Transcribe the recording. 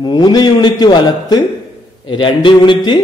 3 unit വലത്ത്, 2 unit.